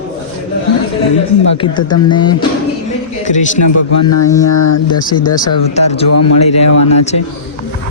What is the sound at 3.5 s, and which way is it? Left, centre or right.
Speech, left.